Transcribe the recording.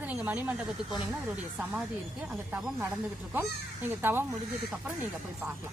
நீங்க மணிமண்டபத்துக்கு போனீங்கன்னா அவருடைய சமாதி இருக்கு. அங்க தவம் நடந்துகிட்டு இருக்கும். நீங்க தவம் முடிஞ்சதுக்கு அப்புறம் நீங்க போய் பார்க்கலாம்.